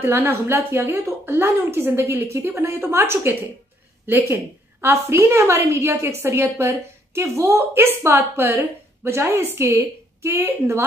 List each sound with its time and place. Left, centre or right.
0.0 s a woman's voice: right